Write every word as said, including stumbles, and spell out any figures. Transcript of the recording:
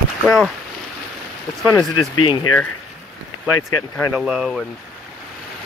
Well, as fun as it is being here, light's getting kinda low and